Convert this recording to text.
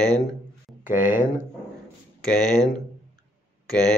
Can, can, can.